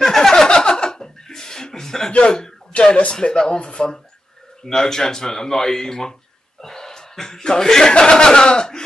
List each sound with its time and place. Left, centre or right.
0.0 s chuckle: centre
2.7 s speech: left
3.1 s speech: left
4.6 s speech: centre
6.6 s chuckle: centre
7.4 s speech: centre